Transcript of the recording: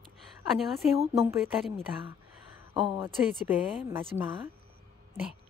안녕하세요. 농부의 딸입니다. 저희 집의 마지막, 네,